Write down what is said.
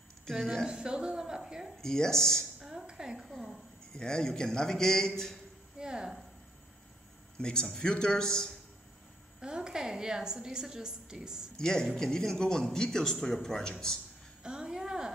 Do I then filter them up here? Yes. Okay, cool. Yeah, you can navigate. Yeah. Make some filters. Okay, yeah, so these are just these. Yeah, you can even go on details to your projects. Oh, yeah.